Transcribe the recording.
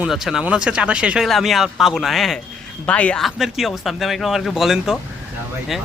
যাচ্ছে না, মনে হচ্ছে চাটা শেষ হয়ে গেলে আমি আর পাবো না। হ্যাঁ ভাই, আপনার কি অবস্থা? আপনি আমাকে একটু বলেন তো। হ্যাঁ।